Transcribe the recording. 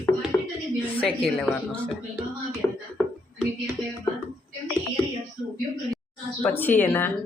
શેકી લેવાનું છે. પછી એના.